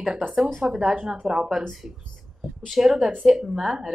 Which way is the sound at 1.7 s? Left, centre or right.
Centre.